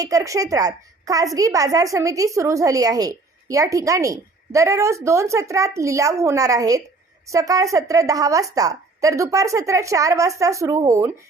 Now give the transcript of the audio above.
Acre क्षेत्रात खासगी बाजार समिती सुरू झाली आहे. या ठिकाणी दररोज दोन सत्रात लिलाव होणार आहेत. सकाळ सत्र 10 वाजता तर दुपार सत्र 4 वाजता सुरू होऊन.